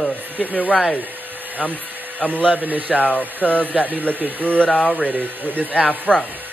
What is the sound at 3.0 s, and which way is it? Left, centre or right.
Speech, left.